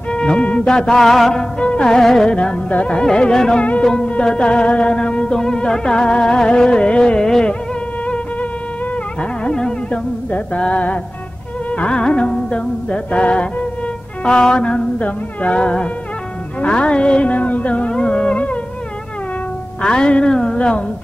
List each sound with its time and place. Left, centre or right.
0.1 s music: left; by 1.3 s centre
1.3 s music: centre
9.4 s music: centre
10.3 s music: left
19.8 s music: centre